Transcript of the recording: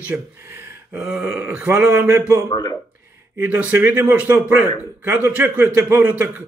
Hvala vam lepo i da se vidimo što pre. Kad očekujete povratak?